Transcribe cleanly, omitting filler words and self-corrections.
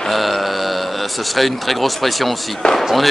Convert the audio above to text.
Ce serait une très grosse pression aussi. On est